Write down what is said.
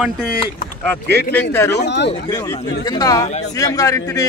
గేట్లు ఎత్తారు. కింద సీఎం గారింటిని.